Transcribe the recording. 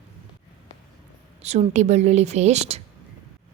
ಶುಂಠಿ ಬೆಳ್ಳುಳ್ಳಿ ಪೇಸ್ಟ್.